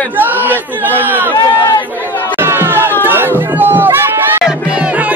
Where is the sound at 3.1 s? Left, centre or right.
Right.